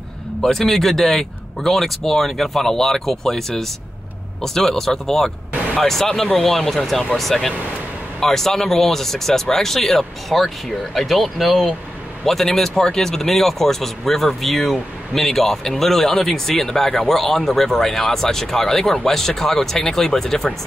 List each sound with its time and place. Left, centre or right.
0.4 s speech: centre
5.5 s a sound: right
5.8 s speech: centre